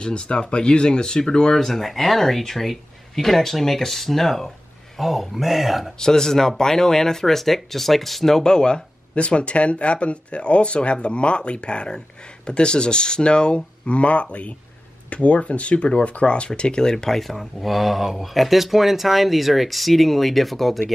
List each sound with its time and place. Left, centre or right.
0.0 s speech: left
1.7 s speech: centre
4.9 s speech: centre
5.9 s speech: centre
8.4 s speech: left
9.1 s speech: left
13.8 s speech: left
17.1 s speech: centre